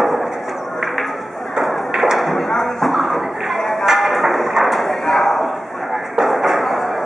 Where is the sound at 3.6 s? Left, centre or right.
Centre.